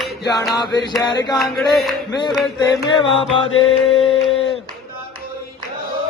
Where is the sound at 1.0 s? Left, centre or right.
Centre.